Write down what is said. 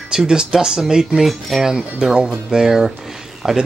to just decimate me, and they're over there. I did